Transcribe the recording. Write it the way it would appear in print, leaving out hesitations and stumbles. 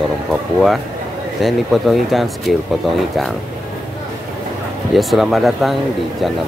Sorong Papua, teknik potong ikan, skill potong ikan. Ya, selamat datang di channel.